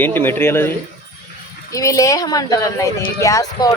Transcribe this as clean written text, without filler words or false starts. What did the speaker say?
ఏంటి మెటీరియల్ అది? ఇవి లేహం అంటారన్న, ఇది గ్యాస్.